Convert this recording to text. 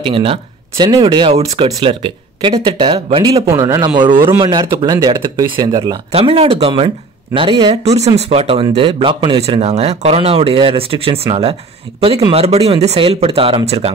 பார்த்தீங்கன்னா சென்னையுடைய அவுட்ஸ்கர்ட்ஸில் இருக்குது. கிட்டத்தட்ட வண்டியில் போனோம்னா நம்ம ஒரு மணி நேரத்துக்குள்ளே இந்த இடத்துக்கு போய் சேர்ந்துடலாம். தமிழ்நாடு கவர்மெண்ட் நிறைய டூரிசம் ஸ்பாட்டை வந்து பிளாக் பண்ணி வச்சுருந்தாங்க கொரோனாவுடைய ரெஸ்ட்ரிக்ஷன்ஸ்னால. இப்போதைக்கு மறுபடியும் வந்து செயல்படுத்த ஆரம்பிச்சிருக்காங்க.